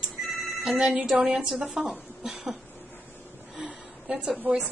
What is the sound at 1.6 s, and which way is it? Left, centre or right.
Speech, right.